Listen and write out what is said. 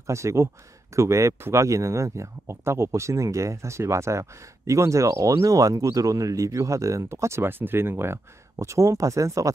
하시고 그 외에 부가 기능은 그냥 없다고 보시는 게 사실 맞아요. 이건 제가 어느 완구 드론을 리뷰하든 똑같이 말씀드리는 거예요. 뭐 초음파 센서가